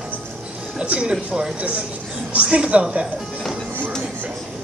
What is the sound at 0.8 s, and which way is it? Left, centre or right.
Speech, right.